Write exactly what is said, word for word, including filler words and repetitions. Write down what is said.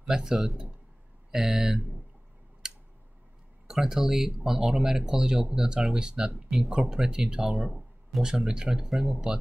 method, and currently an automatic collision avoidance algorithm is not incorporated into our motion retrieval framework, but.